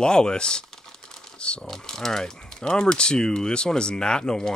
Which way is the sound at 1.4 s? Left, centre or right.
Left.